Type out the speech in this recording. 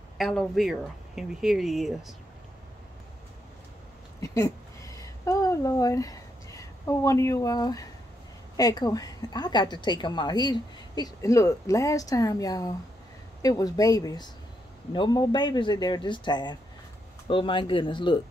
Aloe vera. Here he is. Oh Lord. Oh, one of you all. Hey, come. I got to take him out. He look, last time, y'all, it was babies. No more babies in there this time. Oh my goodness, look.